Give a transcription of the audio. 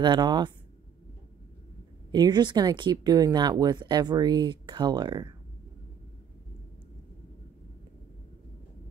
That off. And you're just going to keep doing that with every color.